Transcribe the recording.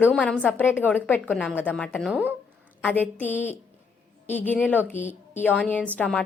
ఇప్పుడు మనం సపరేట్గా ఉడకపెట్టుకున్నాం కదా మటను, అది ఎత్తి ఈ గిన్నెలోకి ఈ ఆనియన్స్, టమాటా.